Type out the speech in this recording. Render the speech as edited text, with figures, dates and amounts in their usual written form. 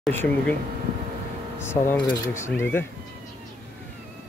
Eşim bugün salam vereceksin dedi.